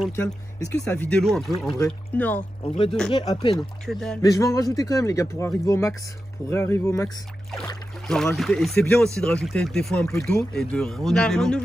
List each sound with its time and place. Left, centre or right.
0.1 s speech: centre
3.1 s speech: centre
3.8 s speech: centre